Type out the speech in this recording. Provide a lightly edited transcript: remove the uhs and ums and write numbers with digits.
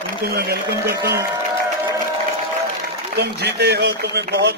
उनको मैं welcome करता हूं। तुम जीते हो, तुम्हें बहुत।